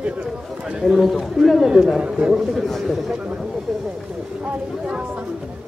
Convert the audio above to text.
Elle monte Ilana Donat pour Rocher.